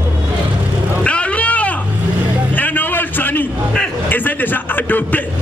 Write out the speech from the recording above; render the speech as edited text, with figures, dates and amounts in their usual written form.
La loi ya Noël Tshiani eza déjà adopté.